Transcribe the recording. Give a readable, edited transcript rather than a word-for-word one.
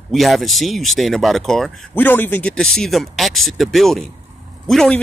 We haven't seen you standing by the car. We don't even get to see them exit the building. We don't even